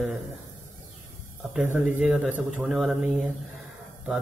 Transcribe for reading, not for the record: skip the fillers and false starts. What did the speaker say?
आप टेंशन लीजिएगा तो ऐसा कुछ होने वाला नहीं है। तो आप।